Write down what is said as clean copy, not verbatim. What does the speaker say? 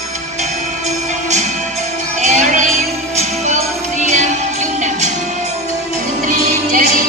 Eri Fauziah Yuna, putri dari